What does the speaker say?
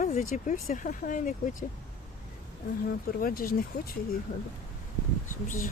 Зачепився, ха-ха, і не хоче. Ага, порвати же ж не хочу я його. Щоб же ж.